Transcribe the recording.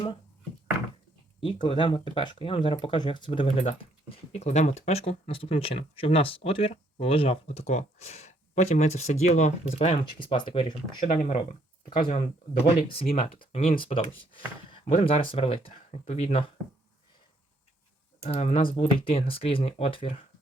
І кладемо ТПшку. Я вам зараз покажу, як це буде виглядати. І кладемо ТПшку наступним чином, щоб в нас отвір лежав отакого. Потім ми це все діло заклеїмо чи якийсь пластик виріжемо. Що далі ми робимо? Показую вам доволі свій метод. Мені не сподобався. Будемо зараз сверлити. Відповідно, в нас буде йти наскрізний отвір.